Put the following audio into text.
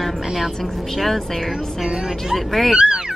Announcing some shows there soon, which is very exciting.